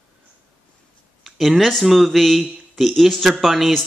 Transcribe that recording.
In this movie, the Easter Bunny's